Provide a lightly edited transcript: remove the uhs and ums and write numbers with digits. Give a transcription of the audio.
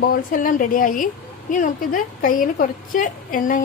Balls എല്ലാം റെഡിയായി. ഇനി നമുക്കിത് കയ്യിൽ കുറച്ച് എണ്ണ.